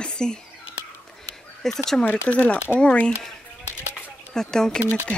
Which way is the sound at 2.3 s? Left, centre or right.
Left.